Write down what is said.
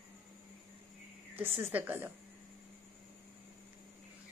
This is the color.